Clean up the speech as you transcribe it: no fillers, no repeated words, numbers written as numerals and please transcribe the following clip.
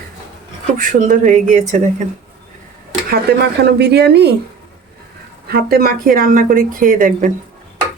খুব সুন্দর হয়ে গিয়েছে দেখেন। হাতে মাখানো বিরিয়ানি, হাতে মাখিয়ে রান্না করে খেয়ে দেখবেন।